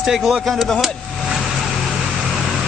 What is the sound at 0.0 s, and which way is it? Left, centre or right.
Speech, centre.